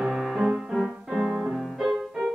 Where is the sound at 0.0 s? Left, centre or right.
Centre.